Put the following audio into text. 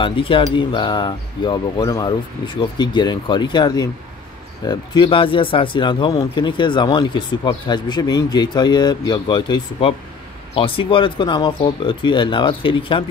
بندی کردیم و یا به قول معروف می‌شه گفت که گرنکاری کردیم. توی بعضی از سرسیلندرها ممکنه که زمانی که سوپاپ کج بشه به این gate های یا guide های سوپاپ آسیب وارد کنه، اما خب توی L90 خیلی کم.